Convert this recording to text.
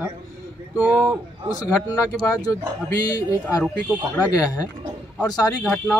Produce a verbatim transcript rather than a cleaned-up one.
तो उस घटना के बाद जो अभी एक आरोपी को पकड़ा गया है और सारी घटना।